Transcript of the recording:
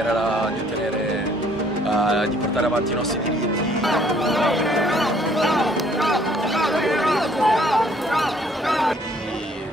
Di portare avanti i nostri diritti. Di